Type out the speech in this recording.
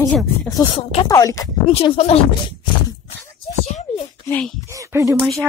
Eu sou católica. Mentira, não sou não. Aqui a chave. Vem, perdi uma chave.